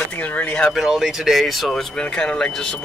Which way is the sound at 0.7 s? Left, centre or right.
Centre.